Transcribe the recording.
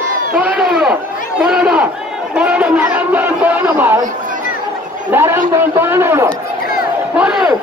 తోడండు తోడండు తోడండు Narayana తోడండమ్మా, Narayana తోడండు.